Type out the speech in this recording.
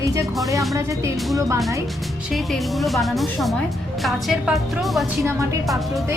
এই যে ঘরে আমরা যে তেলগুলো বানাই, সেই তেলগুলো বানানোর সময় কাচের পাত্র বা চীনামাটির পাত্রতেই।